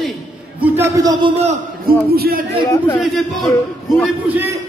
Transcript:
Vous tapez dans vos mains, vous bougez la tête, vous bougez les épaules, vous les bougez.